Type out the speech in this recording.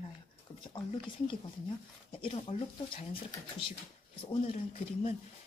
그럼 이렇게 얼룩이 생기거든요. 이런 얼룩도 자연스럽게 두시고. 그래서 오늘은 그림은